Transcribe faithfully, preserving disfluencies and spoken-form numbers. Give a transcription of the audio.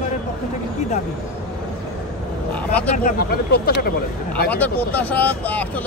পক্ষ থেকে কি দাবি? আমাদের আপনাদের প্রত্যাশাটা বলেন। আমাদের প্রত্যাশা আসলে।